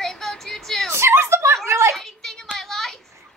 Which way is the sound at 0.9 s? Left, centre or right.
Right.